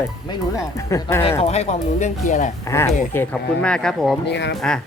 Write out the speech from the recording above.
ไม่รู้แหละต้องให้เขาให้ความรู้เรื่องเกียร์แหละ โอเค ขอบคุณมากครับผม นี่ครับ อ่ะ